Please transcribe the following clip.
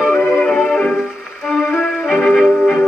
(no speech)